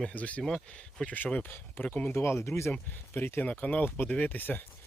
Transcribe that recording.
З усіма. Хочу, щоб ви порекомендували друзям перейти на канал, подивитися.